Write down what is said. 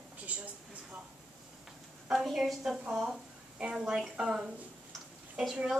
Can you show us his paw? Here's the paw, and like, it's really.